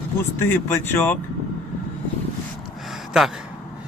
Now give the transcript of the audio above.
Пустий бачок. Так.